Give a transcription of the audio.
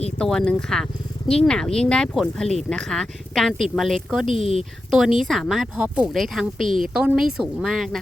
อีกตัวหนึ่งค่ะ ยิ่งหนาวยิ่งได้ผลผลิตนะคะ การติดเมล็ดก็ดี ตัวนี้สามารถเพาะปลูกได้ทั้งปี ต้นไม่สูงมากนะ